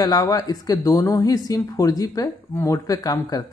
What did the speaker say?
अलावा इसके दोनों ही सिम 4G पे मोड पे काम करते।